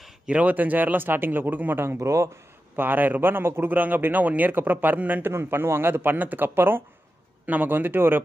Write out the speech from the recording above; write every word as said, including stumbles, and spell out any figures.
இருபத்தஞ்சாயிரம்லாம் ஸ்டார்டிங்கில் கொடுக்க மாட்டாங்க ப்ரோ. இப்போ ஆறாயிரம் ரூபாய் நம்ம கொடுக்குறாங்க அப்படின்னா ஒன் இயர்க்கு அப்புறம் பர்மனெண்ட்டுன்னு ஒன்று பண்ணுவாங்க. அது பண்ணதுக்கப்புறம் நமக்கு வந்துட்டு ஒரு.